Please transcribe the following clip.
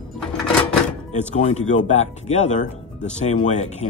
It's going to go back together the same way it came.